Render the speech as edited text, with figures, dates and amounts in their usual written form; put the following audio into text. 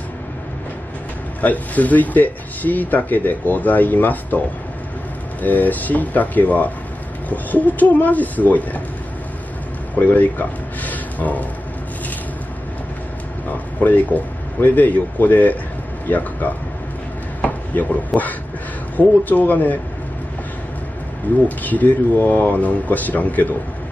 はい、続いて、椎茸でございますと。椎茸は、これ包丁マジすごいね。これぐらいでいいか。うん。あ、これでいこう。これで横で焼くか。いや、これ、包丁がね、よう切れるわ。なんか知らんけど。